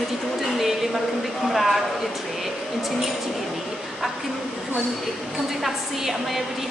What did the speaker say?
Wedi dod yn le le mae'r Cymry Cymraeg y dre yn tynnu at ei gilydd ac yn, ch'mod, cymdeithasu, a mae e wedi.